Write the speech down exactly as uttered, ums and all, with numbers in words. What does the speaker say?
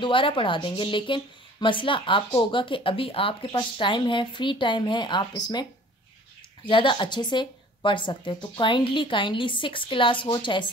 दोबारा पढ़ा देंगे, लेकिन मसला आपको होगा कि अभी आपके पास टाइम है, फ्री टाइम है, आप इसमें ज़्यादा अच्छे से पढ़ सकते हो। तो kindly kindly six class हो चाहे।